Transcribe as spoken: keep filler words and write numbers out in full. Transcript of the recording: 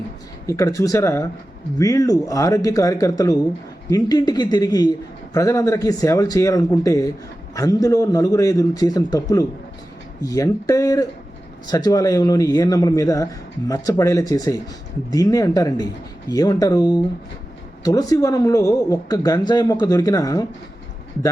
ఇక్కడ చూసారా, వీళ్ళు ఆరోగ్య కార్యకర్తలు ఇంటింటికి తిరిగి ప్రజలందరికీ సేవలు చేయాలనుకుంటే అందులో నలుగురు ఐదుగురు చేసిన తప్పులు ఎంటైర్ సచివాలయంలోని ఏఎన్ఎంల మీద మచ్చపడేలా చేసాయి. దీన్నే అంటారండి, ఏమంటారు, తులసి వనంలో ఒక్క గంజాయి మొక్క దొరికినా.